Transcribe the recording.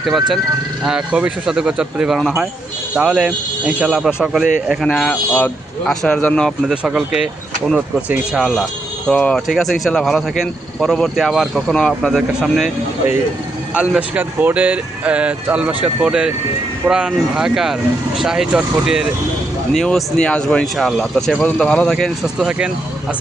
দেখতে পাচ্ছেন খুবই সুস্বাদু চটপটি বানানো হয়। তাহলে ইনশাআল্লাহ আপনারা সকলে এখানে আসার জন্য আপনাদের সকলকে অনুরোধ করছি ইনশাআল্লাহ। তো ঠিক আছে, ইনশাআল্লাহ ভালো থাকেন। পরবর্তী আবার কখনো আপনাদের সামনে এই আল মেশকাত বোর্ডের পুরান ঢাকার শাহী চটপটির নিউজ নিয়ে আসবো ইনশাআল্লাহ। তো সে পর্যন্ত ভালো থাকেন, সুস্থ থাকেন।